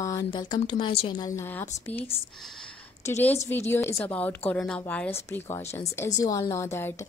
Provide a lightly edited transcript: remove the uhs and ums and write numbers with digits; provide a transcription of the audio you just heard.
Welcome to my channel Nayab Speaks. Today's video is about coronavirus precautions. As you all know that